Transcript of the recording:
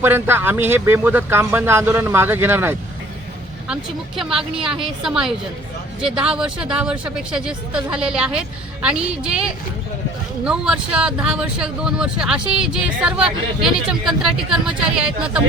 पर्यंत आम्ही हे बेमुदत काम बंद आंदोलन मागे घेणार नाहीत. आमची मुख्य मागणी आहे समायोजन, जे 10 वर्ष, 10 वर्षापेक्षा जास्त झालेले आहेत आणि जे 9 वर्ष, 10 वर्ष, 2 वर्ष असे जे सर्व NHM कंत्राटी कर्मचारी आहेत ना, तर.